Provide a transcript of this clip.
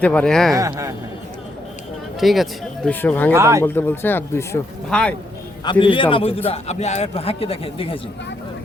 পারে, হ্যাঁ। হ্যাঁ। ঠিক আছে, 200 ভাঙে দাম বলতে বলছে আর 200 ভাই, আপনি লিয়েন 30 দাম না বইদুটা, আপনি আর একটু হাঁকিয়ে দেখাইছেন।